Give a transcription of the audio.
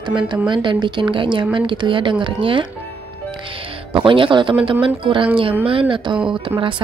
Teman-teman, dan bikin gak nyaman gitu ya dengernya. Pokoknya kalau teman-teman kurang nyaman atau merasa